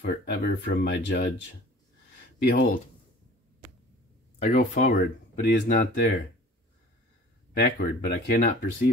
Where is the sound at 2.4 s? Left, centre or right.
Left.